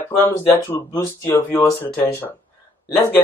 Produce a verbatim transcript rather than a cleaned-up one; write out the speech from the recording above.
I promise that will boost your viewers' retention. Let's get